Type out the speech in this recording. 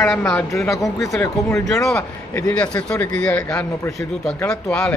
A maggio della conquista del Comune di Giulianova e degli assessori che hanno preceduto anche l'attuale.